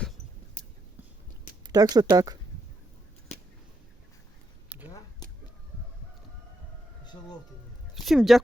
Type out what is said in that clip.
Так що так. Да? Що ловти? Всім дякую.